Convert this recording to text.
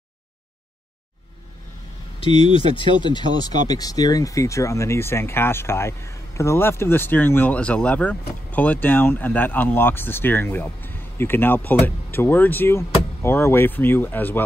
To use the tilt and telescopic steering feature on the Nissan Qashqai, to the left of the steering wheel is a lever. Pull it down and that unlocks the steering wheel. You can now pull it towards you or away from you as well.